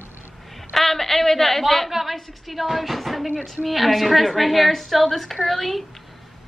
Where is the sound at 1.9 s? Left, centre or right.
Centre.